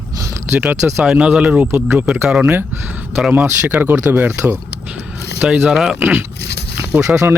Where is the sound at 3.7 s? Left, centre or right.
Right.